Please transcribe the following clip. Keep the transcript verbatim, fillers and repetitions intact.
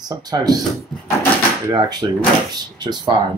Sometimes it actually rips, which is fine.